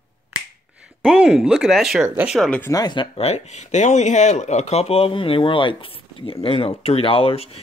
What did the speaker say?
Boom! Look at that shirt. That shirt looks nice, right? They only had a couple of them, and they were like, you know, $3.